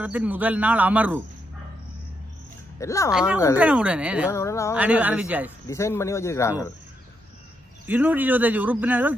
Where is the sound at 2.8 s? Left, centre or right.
Centre.